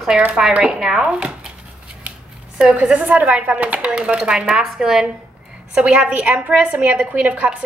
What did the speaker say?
Clarify right now. So, because this is how Divine Feminine is feeling about Divine Masculine. So we have the Empress and we have the Queen of Cups.